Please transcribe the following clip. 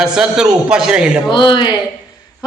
नसेल तर उपाशी राहील. होय.